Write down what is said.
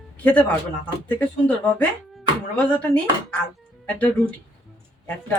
খেতে পারবো না। তার থেকে সুন্দরভাবে কুমড়ো ভাজাটা নিই আর একটা রুটি, একটা।